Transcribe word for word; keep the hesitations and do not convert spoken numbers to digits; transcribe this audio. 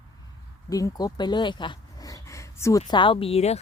ดินกบไปเลยค่ะ สูตรสาวบีเด้อ